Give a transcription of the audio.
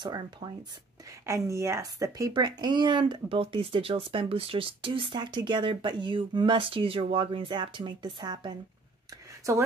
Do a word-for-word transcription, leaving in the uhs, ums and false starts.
Earn points. And yes, the paper and both these digital spend boosters do stack together, but you must use your Walgreens app to make this happen. So let's